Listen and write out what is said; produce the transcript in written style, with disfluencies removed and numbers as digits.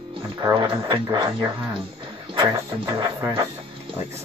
And curled in fingers in your hand, pressed into a press like.